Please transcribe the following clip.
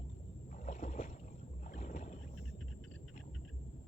(no speech)